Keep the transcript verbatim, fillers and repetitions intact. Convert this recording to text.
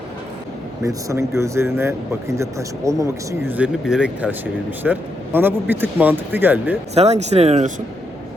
Medusa'nın gözlerine bakınca taş olmamak için yüzlerini bilerek ters çevirmişler. Bana bu bir tık mantıklı geldi. Sen hangisine inanıyorsun?